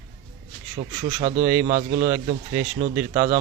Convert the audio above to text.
খুব সুস্বাদু এই মাছগুলো, একদম ফ্রেশ নদীর তাজা।